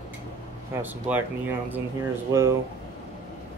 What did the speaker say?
I have some black neons in here as well.